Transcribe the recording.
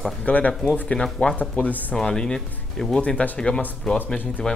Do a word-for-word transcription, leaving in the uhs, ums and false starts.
Galera, como eu fiquei na quarta posição ali, né? Eu vou tentar chegar mais próximo e a gente vai.